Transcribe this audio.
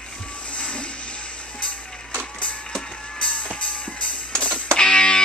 (no speech)